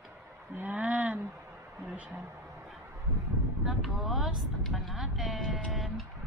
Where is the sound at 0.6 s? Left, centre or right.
Right.